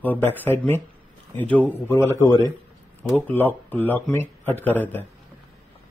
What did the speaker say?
और back side में ये जो ऊपर वाला कवर है वो लॉक में अटका रहता है।